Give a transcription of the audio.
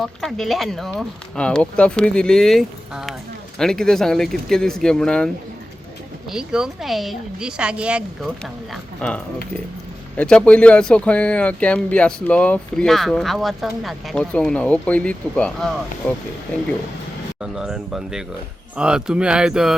वखदां दिल्या न्हू. आं, वखदां फ्री दिली? हय. आनी कितें सांगलें, कितके दीस घे म्हणून? ही घेवंक ना, दिसाक एक घेवंक सांगला. आं, ओके. हेच्या पयलीं असो खंय कॅम्प बी आसलो फ्री असो? हांव वचोंक ना केन्ना. वचोंक ना, हो पयलीं तुका. हय. Okay, thank you. Narayan Bandekar. तुमी आयज.